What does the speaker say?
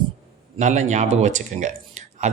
நல்லா ஞாபகம் வச்சுக்கோங்க.